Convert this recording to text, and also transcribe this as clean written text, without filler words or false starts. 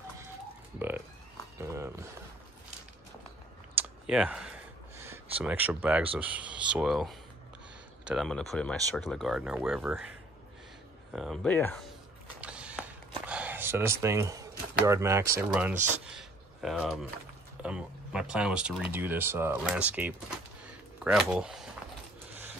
But yeah, some extra bags of soil that I'm gonna put in my circular garden or wherever. But yeah, so this thing, YardMax, it runs. My plan was to redo this landscape gravel.